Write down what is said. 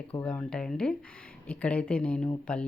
ఎక్కువగా ఉంటాయండి. ఇక్కడైతే నేను పల్లి.